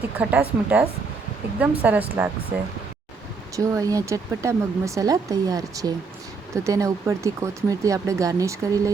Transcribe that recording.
ખટાશ મીઠાશ એકદમ સરસ લાગશે. જો અહીંયા ચટપટા મગ મસાલા તૈયાર છે, તો તેને ઉપરથી કોથમીરથી આપણે ગાર્નિશ કરી લઈએ.